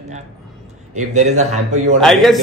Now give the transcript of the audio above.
If there is a hamper you want to I guess.